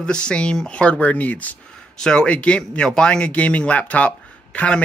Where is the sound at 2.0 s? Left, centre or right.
Centre.